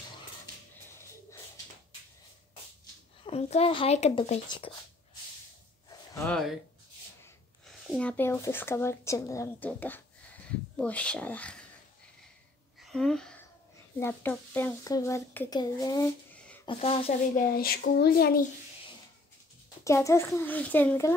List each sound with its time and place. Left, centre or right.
3.3 s speech: left
5.9 s a sound: centre
7.6 s speech: centre
12.9 s speech: centre; by 17.1 s left
17.6 s speech: left
19.8 s speech: centre